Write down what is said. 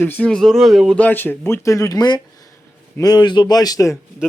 Всім здоров'я, удачі, будьте людьми. Ми ось добачите,